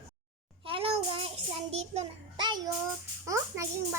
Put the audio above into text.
Hello guys, nandito na tayo. Oh, naging